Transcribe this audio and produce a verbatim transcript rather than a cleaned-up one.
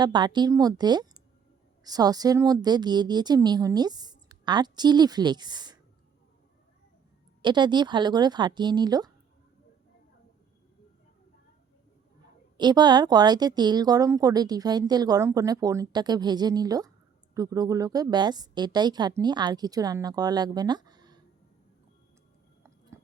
বাটির মধ্যে সসের মধ্যে দিয়ে দিয়েছে মেয়োনিজ আর চিলি ফ্লেক্স, এটা দিয়ে ভালো করে ফাটিয়ে নিল। এবার কড়াইতে তেল গরম করে, রিফাইন তেল গরম করে পনিরটাকে ভেজে নিল টুকরোগুলোকে। ব্যাস, এটাই খাটনি, আর কিছু রান্না করা লাগবে না।